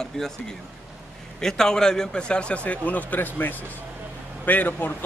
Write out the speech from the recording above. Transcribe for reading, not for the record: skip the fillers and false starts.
Partida siguiente. Esta obra debió empezarse hace unos 3 meses, pero por